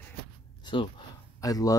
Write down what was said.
So I love.